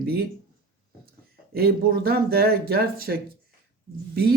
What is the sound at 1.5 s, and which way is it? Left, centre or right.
Speech, right.